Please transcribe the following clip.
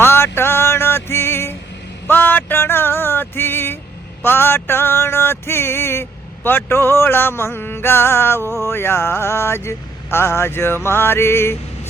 પાટણથી, પાટણથી, પાટણથી પટોળા મંગાવો આજ, આજ મારી.